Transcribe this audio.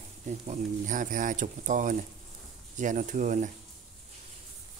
Đây, mọi người 2,2 trục nó to hơn này, gen nó thưa hơn này.